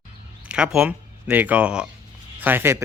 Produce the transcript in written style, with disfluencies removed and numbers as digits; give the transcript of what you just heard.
ครับผมนี่ก็ใส่เสร็จ